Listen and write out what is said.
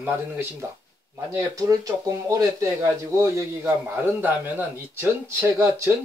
마르는 것입니다. 만약에 불을 조금 오래 떼 가지고 여기가 마른다면은 이 전체가.